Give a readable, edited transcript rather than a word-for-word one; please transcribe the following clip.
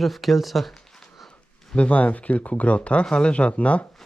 Że w Kielcach bywałem w kilku grotach, ale żadna.